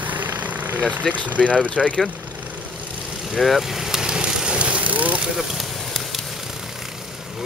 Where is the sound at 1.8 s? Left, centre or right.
Centre.